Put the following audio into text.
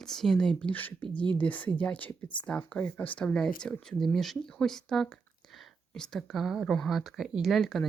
Ці найбільше підійде сидяча підставка, яка вставляється отсюди між ніг ось так. Ось така рогатка, і лялька на